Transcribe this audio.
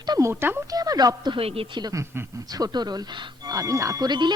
মোটামুটি আমার রপ্ত হয়ে গিয়েছিল। ছোট রোল, আমি না করে দিলে।